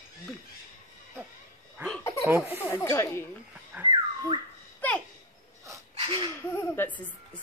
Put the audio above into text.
Oh. I got you. That's his.